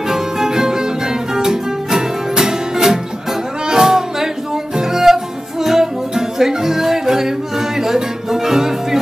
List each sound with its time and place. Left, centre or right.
0.1 s music: centre